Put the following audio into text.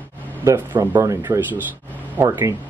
Left from burning traces, arcing.